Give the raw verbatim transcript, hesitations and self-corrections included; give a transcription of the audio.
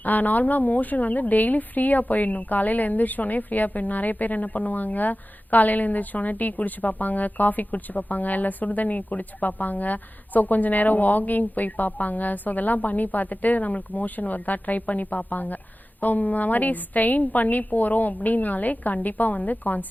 நார்மலாக மோஷன் வந்து டெய்லி ஃப்ரீயாக போயிடணும். காலையில் எந்திரிச்சோடனே ஃப்ரீயாக போயிடணும். நிறைய பேர் என்ன பண்ணுவாங்க, காலையில் எந்திரிச்சோடனே டீ குடிச்சு பார்ப்பாங்க, காஃபி குடிச்சு பார்ப்பாங்க, இல்லை சுடுதண்ணி குடிச்சு பார்ப்பாங்க. ஸோ கொஞ்ச நேரம் வாக்கிங் போய் பார்ப்பாங்க. ஸோ அதெல்லாம் பண்ணி பார்த்துட்டு நம்மளுக்கு மோஷன் வருதா ட்ரை பண்ணி பார்ப்பாங்க. ஸோ இந்த மாதிரி ஸ்ட்ரெயின் பண்ணி போகிறோம் அப்படின்னாலே கண்டிப்பாக வந்து.